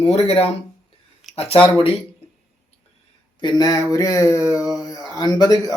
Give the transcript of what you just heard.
100 gram അച്ചാർ പൊടി, പിന്നെ ഒരു 50